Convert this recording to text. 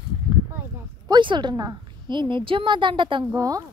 போய் சொல்கிறேண்ணா. ஏய் நிஜமா தாண்டா தங்கம்.